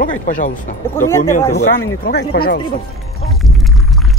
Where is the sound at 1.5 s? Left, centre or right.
Left.